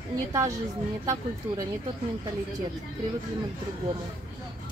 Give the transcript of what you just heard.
Не та жизнь, не та культура, не тот менталитет. Привыкли мы к другому.